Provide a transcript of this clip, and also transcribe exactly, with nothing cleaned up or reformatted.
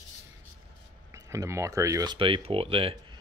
And the micro U S B port there.